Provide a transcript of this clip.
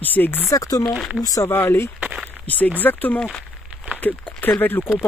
Il sait exactement où ça va aller. Il sait exactement quel va être le comportement.